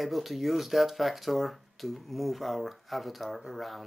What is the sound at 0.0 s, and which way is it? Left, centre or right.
Speech, centre.